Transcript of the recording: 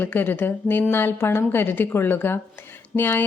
നിൽക്കരുത്, നിന്നാൽ പണം കരുതിക്കൊള്ളുക. ന്യായ.